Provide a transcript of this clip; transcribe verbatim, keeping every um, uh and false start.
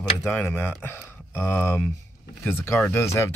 Of the Dynamat, um, because the car does have